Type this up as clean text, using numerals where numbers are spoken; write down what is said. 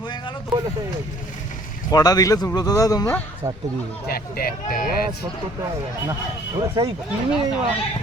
কটা দিলে সুব্রত দা তোমরা? চারটে দিয়ে। চারটে একটা। না, ওরা সেই টিমই নেই।